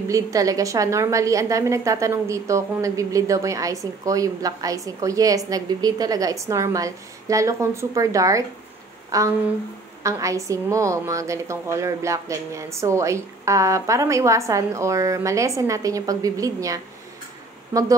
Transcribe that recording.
Bleed talaga siya. Normally, ang dami nagtatanong dito kung nagbi-bleed daw ba yung icing ko, yung black icing ko. Yes, nagbi-bleed talaga. It's normal. Lalo kung super dark ang icing mo, mga ganitong color, black, ganyan. So, para maiwasan or malesen natin yung pagbi-bleed niya, mag